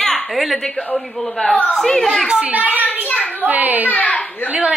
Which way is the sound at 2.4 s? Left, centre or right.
Right.